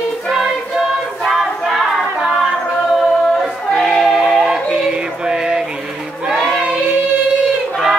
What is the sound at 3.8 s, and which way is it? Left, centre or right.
Music, centre.